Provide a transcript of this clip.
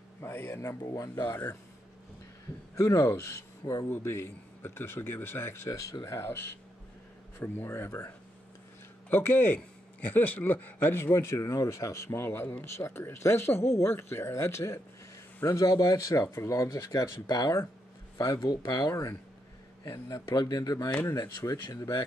My number one daughter. Who knows where we'll be, but this will give us access to the house from wherever. Okay, I just want you to notice how small that little sucker is. That's the whole work there. That's it. Runs all by itself as long as it's got some power, 5-volt power, and plugged into my internet switch in the back.